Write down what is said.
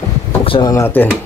Buksan na natin.